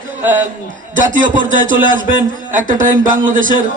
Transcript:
জাতীয় পর্যায়ে চলে আসবেন। একটা টাইম বাংলাদেশের।